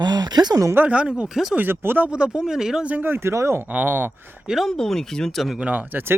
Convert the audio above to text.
계속 농가를 다니고 계속 이제 보다 보다 보면 이런 생각이 들어요. 이런 부분이 기준점이구나. 자,